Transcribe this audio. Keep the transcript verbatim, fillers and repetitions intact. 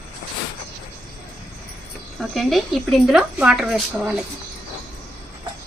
Okay అండి, ఇప్పుడు ఇందులో వాటర్ వేసుకోవాలి.